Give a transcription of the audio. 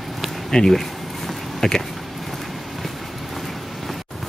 Anyway, again.